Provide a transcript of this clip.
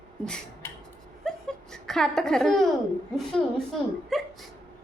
खा तर खरं.